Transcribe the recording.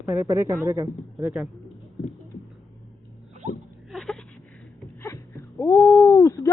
ไปด้วยกัน ไปด้วยกัน ไปด้วยกัน โอ้ สุดยอด